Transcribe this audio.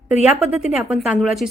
तर या पद्धतीने आपण तांदूळाची